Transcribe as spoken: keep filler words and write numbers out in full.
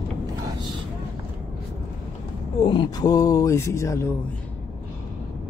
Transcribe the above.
उम्फो, ऐसी चालू हो गई।